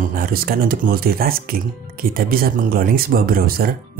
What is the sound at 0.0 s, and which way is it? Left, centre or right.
Speech, right.